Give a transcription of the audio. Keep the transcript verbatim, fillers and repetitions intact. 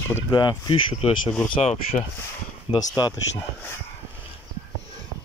Употребляем в пищу, то есть огурца вообще достаточно.